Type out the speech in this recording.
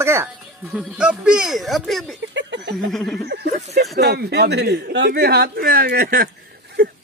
गया। अभी अभी अभी अभी हाथ में आ गया।